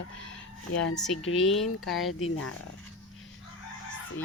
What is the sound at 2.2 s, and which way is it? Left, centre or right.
Speech, left.